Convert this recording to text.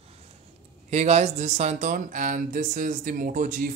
Hey guys, this is Sayantan and this is the Moto G.